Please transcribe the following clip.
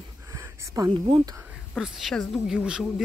Спанбонд. Просто сейчас дуги уже убирают.